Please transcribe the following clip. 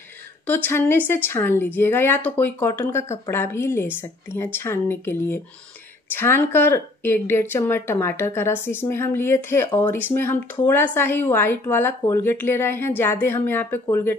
तो छन्ने से छान लीजिएगा, या तो कोई कॉटन का कपड़ा भी ले सकती हैं छानने के लिए। छान कर 1-1.5 चम्मच टमाटर का रस इसमें हम लिए थे और इसमें हम थोड़ा सा ही वाइट वाला कोलगेट ले रहे हैं। ज़्यादा हम यहाँ पे कोलगेट।